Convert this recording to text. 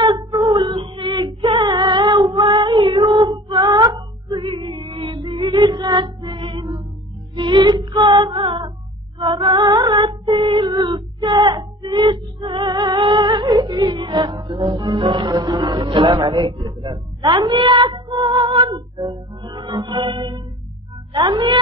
ذو الحجا ويبقي لغد في قرارة الكأس شيئا. يا سلام عليك، يا سلام. لم يكن.